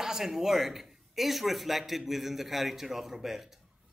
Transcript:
Doesn't work is reflected within the character of Roberto.